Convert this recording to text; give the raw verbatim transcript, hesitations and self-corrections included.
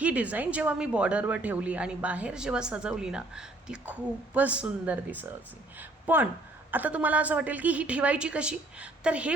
ही design जेव्हा मी बॉर्डरवर ठेवली आणि बाहेर जेव्हा सजवली ना, ती खूपच सुंदर दिसत होती. पण आता तुम्हाला असं वाटेल की ही ठेवायची कशी, तर हे.